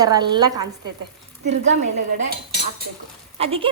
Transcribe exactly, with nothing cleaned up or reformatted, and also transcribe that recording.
ಥರ ಎಲ್ಲ ಕಾಣಿಸ್ತೈತೆ. ತಿರ್ಗಾ ಮೇಲೆಗಡೆ ಹಾಕ್ಬೇಕು ಅದಕ್ಕೆ.